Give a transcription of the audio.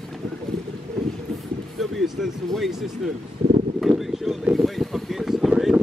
W stands for weight systems. You can make sure that your weight pockets are in.